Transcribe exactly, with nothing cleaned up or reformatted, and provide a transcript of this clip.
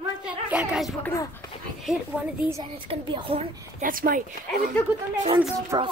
Yeah, guys, we're gonna hit one of these and it's gonna be a horn. That's my um, friend's brother.